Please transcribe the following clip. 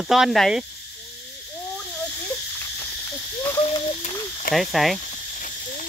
ตอนใด ใสใส